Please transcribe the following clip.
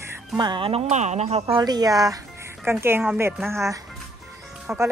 หมาน้องหมานะคะเขาเลีย กางเกงออมเล็ตนะคะ เขาก็